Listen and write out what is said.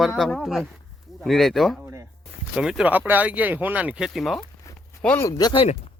વાર્તા હોતું નહીં નિરાયતે હો. તો મિત્રો, આપણે આવી ગયા હોનાની ખેતીમાં હો. હોનું દેખાય ને.